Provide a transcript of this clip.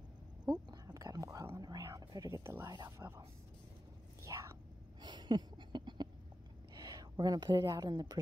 Ooh, I've got them crawling around. I better get the light off of them. Yeah. We're going to put it out in the